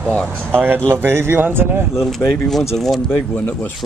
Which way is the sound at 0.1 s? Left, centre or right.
Centre.